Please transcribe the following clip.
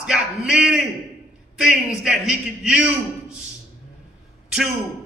Got many things that he could use to